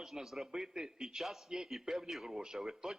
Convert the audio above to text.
Можна зробити, і час є, і певні гроші, але хто